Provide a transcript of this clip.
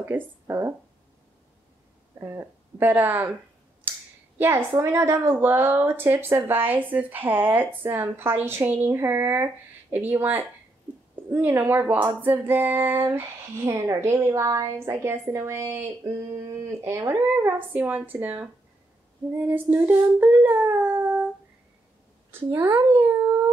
Focus. Hello? Yeah, so let me know down below tips, advice with pets, potty training her, if you want, you know, more vlogs of them and our daily lives, I guess, in a way, and whatever else you want to know, let us know down below. Keanu.